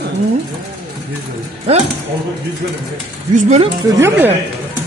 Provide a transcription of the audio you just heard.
He? 100 bölüm. 100 bölüm? Diyorum ya.